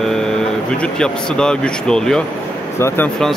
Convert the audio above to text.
Vücut yapısı daha güçlü oluyor. Zaten Fransız